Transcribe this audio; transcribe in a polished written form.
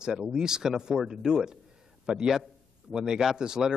At least can afford to do it. But yet, when they got this letter